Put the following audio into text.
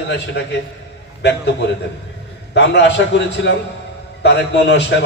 সেটাকে ব্যক্ত করে দেন। তা আমরা আশা করেছিলাম তারেক মনোয়ার সাহেব।